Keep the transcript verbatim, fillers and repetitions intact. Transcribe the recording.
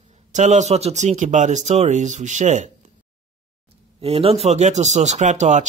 Tell us what you think about the stories we shared. And don't forget to subscribe to our